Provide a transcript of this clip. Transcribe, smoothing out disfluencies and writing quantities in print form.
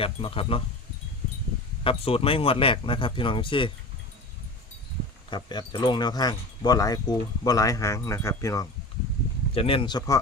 ดเนาะครับเนาะ ครับสูตรไม่งวดแรกนะครับ พี่น้องพี่ ครับแอดจะลงแนวทางบ่หลายคูบ่หลายหางนะครับ พี่น้อง จะเน้นเฉพาะ